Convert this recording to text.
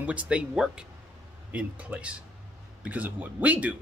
Which they work in place because of what we do.